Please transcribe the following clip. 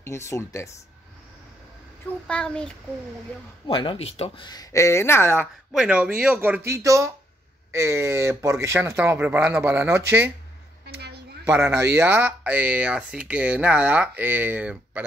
Insultes. Chúpame el culo. Bueno, listo. Nada, bueno, video cortito. Porque ya nos estamos preparando para la noche. Para Navidad. Para Navidad. Así que nada. Para.